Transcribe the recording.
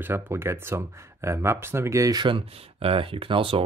Example, get some maps navigation. You can also